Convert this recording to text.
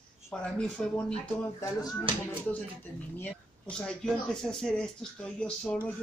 Para mí fue bonito darles unos momentos de entretenimiento. O sea, yo empecé a hacer esto, estoy yo solo. Yo.